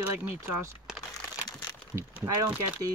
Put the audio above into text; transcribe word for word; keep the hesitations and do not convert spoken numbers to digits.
Like meat sauce. I don't get these.